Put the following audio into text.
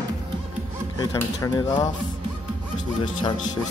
Okay, time to turn it off. To the charge.